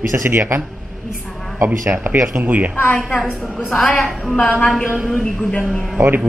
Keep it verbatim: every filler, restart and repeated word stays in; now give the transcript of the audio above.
Bisa sediakan? Bisa. Oh bisa, tapi harus tunggu ya? Ah, kita harus tunggu soalnya ngambil dulu di gudangnya. Oh di.